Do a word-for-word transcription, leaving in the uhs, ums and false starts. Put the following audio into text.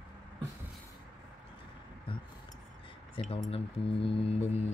Đó. Xem con.